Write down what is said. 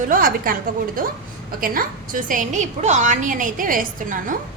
అవి కలపకూడదు, ఓకేనా? చూసేయండి. ఇప్పుడు ఆనియన్ అయితే వేస్తున్నాను.